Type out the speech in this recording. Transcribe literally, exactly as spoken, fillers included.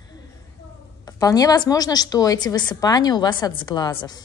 Вполне возможно, что эти высыпания у вас от сглазов.